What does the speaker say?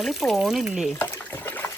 പോണില്ലേ?